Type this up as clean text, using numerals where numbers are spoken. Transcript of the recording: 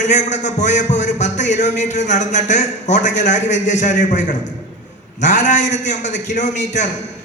കൂടെയൊക്കെ പോയപ്പോൾ ഒരു 10 കിലോമീറ്റർ നടന്നിട്ട് കോട്ടയ്ക്കൽ ആര്യവൈദ്യശാലയിൽ പോയി കിടന്നു. 4050 കിലോമീറ്റർ.